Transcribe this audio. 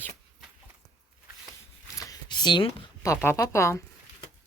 Всім па-па-па-па.